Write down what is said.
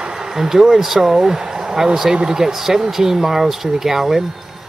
In doing so, I was able to get 17 miles to the gallon.